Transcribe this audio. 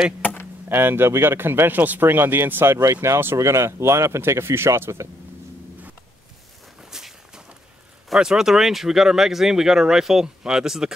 And we got a conventional spring on the inside right now, so we're going to line up and take a few shots with it. All right, so we're at the range. We got our magazine, we got our rifle. This is the